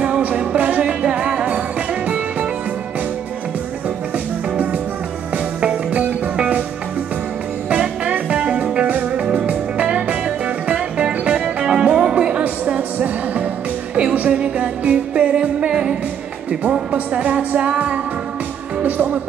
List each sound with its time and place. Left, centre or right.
0.6 s music: right
5.9 s music: right
6.3 s music: right
7.7 s music: right
13.0 s music: right
17.1 s music: right
18.8 s music: right